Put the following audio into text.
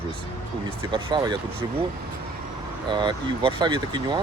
У місті Варшава, я тут живу. І в Варшаві такий нюанс.